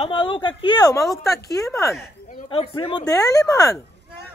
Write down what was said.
O maluco aqui, ó. O maluco tá aqui, mano. É o primo dele, mano.